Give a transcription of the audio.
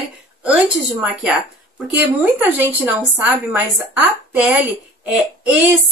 Antes de maquiar, porque muita gente não sabe, mas a pele é